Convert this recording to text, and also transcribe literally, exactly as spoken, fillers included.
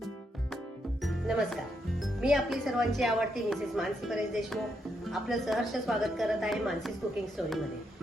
नमस्कार, मी आपली सर्वांची आवडती मिसेस मानसी परेश देशमुख आपलं सहर्ष स्वागत करत आहे मानसीज कुकिंग स्टोरीमध्ये.